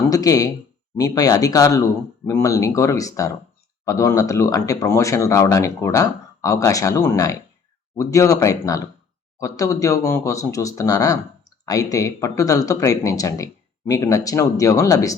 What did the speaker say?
అందుకే మీపై అధికారులు మిమ్మల్ని గౌరవిస్తారు. పదోన్నతులు అంటే ప్రమోషన్లు రావడానికి కూడా అవకాశాలు ఉన్నాయి. ఉద్యోగ ప్రయత్నాలు. కొత్త ఉద్యోగం కోసం చూస్తున్నారా? అయితే పట్టుదలతో ప్రయత్నించండి. మీకు నచ్చిన ఉద్యోగం లభిస్తుంది.